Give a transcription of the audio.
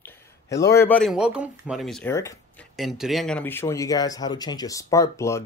Hello everybody and welcome. My name is Eric, and today I'm going to be showing you guys how to change a spark plug.